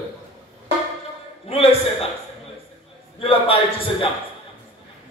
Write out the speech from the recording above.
Ñu lay seetaan di la bàyyi ci sa jàmm.